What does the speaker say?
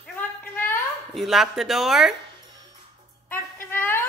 You locked the door?